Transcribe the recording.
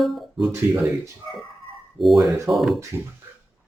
루트 2가 되겠지. 5에서 루트 2만큼.